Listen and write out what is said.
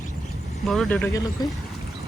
বড় ঢেউটা গেল কই?